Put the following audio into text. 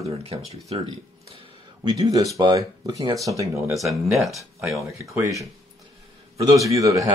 In Chemistry 30. We do this by looking at something known as a net ionic equation. For those of you that